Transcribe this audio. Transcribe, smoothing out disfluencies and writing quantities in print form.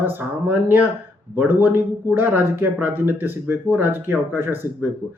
ಸಾಮಾನ್ಯ ಬಡವನಿಗೂ ಕೂಡ ರಾಜಕೀಯ ಪ್ರಾತಿನಿಧ್ಯ ಸಿಗಬೇಕು, ರಾಜಕೀಯ ಅವಕಾಶ ಸಿಗಬೇಕು.